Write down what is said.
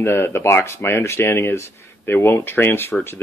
The box. My understanding is they won't transfer to